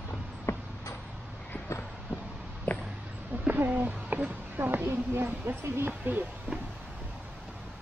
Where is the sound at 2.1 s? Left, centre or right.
Right.